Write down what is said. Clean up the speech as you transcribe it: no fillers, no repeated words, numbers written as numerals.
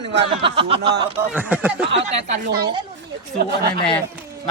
นึกว่ามันสูเนาะ เอาแต่ตลก สู้อันนั้นแม่